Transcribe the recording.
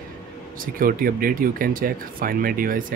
Security update you can check, find my device.